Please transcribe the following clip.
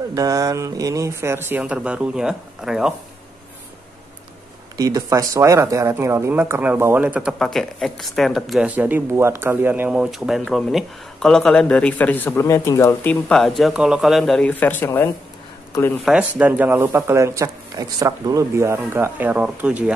Dan ini versi yang terbarunya Reog di device wired ya, Redmi Note 5 kernel bawaannya tetap pakai extended guys. Jadi buat kalian yang mau cobain ROM ini, kalau kalian dari versi sebelumnya tinggal timpa aja, kalau kalian dari versi yang lain clean flash, dan jangan lupa kalian cek ekstrak dulu biar nggak error 7 ya.